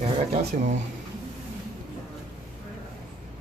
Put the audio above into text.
Haga chance, no.